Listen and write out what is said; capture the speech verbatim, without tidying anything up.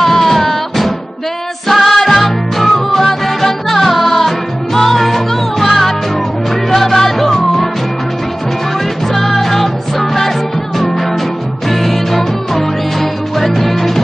내 사랑도 어디 갔나 모두 와도 불러봐도 빗물처럼 쏟아지는 이 눈물이 웬일인가.